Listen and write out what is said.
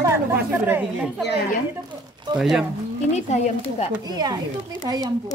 Bayam. Bayam. Ini bayam juga. Iya, itu mie bayam, Bu.